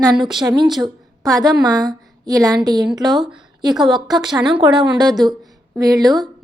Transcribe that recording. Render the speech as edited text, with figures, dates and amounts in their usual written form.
నన్ను క్షమించు. పదమ్మా, ఇలాంటి ఇంట్లో ఇక ఒక్క క్షణం కూడా ఉండొద్దు. వీళ్ళు.